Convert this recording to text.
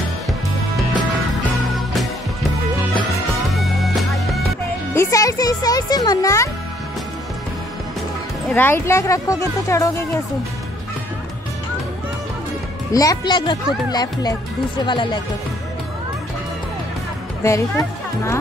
इस साइड से, इस साइड से मन्नान। राइट लेग रखोगे तो चढ़ोगे कैसे? लेफ्ट लेग रखो तो लेफ्ट लेग, दूसरे वाला लेग रखो। वेरी गुड ना।